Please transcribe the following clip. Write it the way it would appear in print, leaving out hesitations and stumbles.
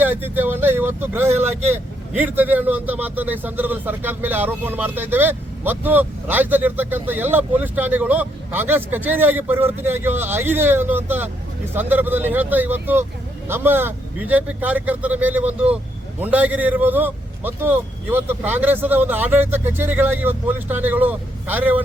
ಆತಿಥ್ಯವನ್ನ ಇವತ್ತು ಗೃಹ ಇಲಾಖೆ ನೀಡ್ತದೆ ಅನ್ನುವಂತ ಮಾತನ್ನ ಈ ಸಂದರ್ಭದಲ್ಲಿ ಸರ್ಕಾರದ ಮೇಲೆ ಆರೋಪವನ್ನು ಮಾಡ್ತಾ ಇದ್ದೇವೆ. ಮತ್ತು ರಾಜ್ಯದಲ್ಲಿರ್ತಕ್ಕಂಥ ಎಲ್ಲ ಪೊಲೀಸ್ ಠಾಣೆಗಳು ಕಾಂಗ್ರೆಸ್ ಕಚೇರಿಯಾಗಿ ಪರಿವರ್ತನೆ ಆಗಿದೆ ಅನ್ನುವಂತ ಈ ಸಂದರ್ಭದಲ್ಲಿ ಹೇಳ್ತಾ, ಇವತ್ತು ನಮ್ಮ ಬಿಜೆಪಿ ಕಾರ್ಯಕರ್ತರ ಮೇಲೆ ಒಂದು ಗುಂಡಾಗಿರಿ ಇರ್ಬೋದು ಮತ್ತು ಇವತ್ತು ಕಾಂಗ್ರೆಸ್ದ ಒಂದು ಆಡಳಿತ ಕಚೇರಿಗಳಾಗಿ ಇವತ್ತು ಪೊಲೀಸ್ ಠಾಣೆಗಳು ಕಾರ್ಯವನ್ನು.